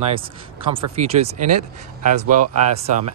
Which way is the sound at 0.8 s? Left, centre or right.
Right.